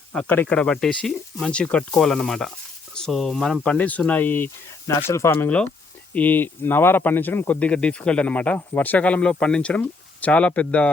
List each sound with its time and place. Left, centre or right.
0.1 s speech: centre